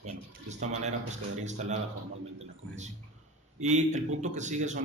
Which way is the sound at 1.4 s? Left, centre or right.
Right.